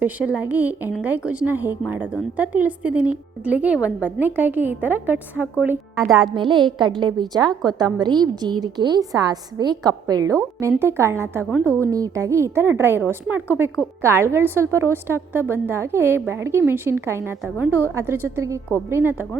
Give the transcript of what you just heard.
Special ಆಗಿ ಎಣ್ಗಾಯಿ ಗೊಜ್ಜನ್ನ ಹೇಗೆ ಮಾಡೋದು ಅಂತ ತಿಳಿಸ್ತಿದ್ದೀನಿ. ಮೊದಲಿಗೆ ಒಂದು ಬದನೆಕಾಯಿಗೆ ಈ ಥರ ಕಟ್ಸ್ ಹಾಕೊಳ್ಳಿ. ಅದಾದಮೇಲೆ ಕಡಲೆ ಬೀಜ, ಕೊತ್ತಂಬರಿ, ಜೀರಿಗೆ, ಸಾಸಿವೆ, ಕಪ್ಪೆಳ್ಳು, ಮೆಂತೆ ಕಾಳನ್ನ ತಗೊಂಡು ನೀಟಾಗಿ ಈ ಥರ ಡ್ರೈ ರೋಸ್ಟ್ ಮಾಡ್ಕೋಬೇಕು. ಕಾಳುಗಳು ಸ್ವಲ್ಪ ರೋಸ್ಟ್ ಆಗ್ತಾ ಬಂದಾಗೆ ಬ್ಯಾಡಗಿ ಮೆಣಸಿನ್ಕಾಯಿನ ತಗೊಂಡು ಅದ್ರ ಜೊತೆಗೆ ಕೊಬ್ಬರಿನ ತಗೊಂಡು.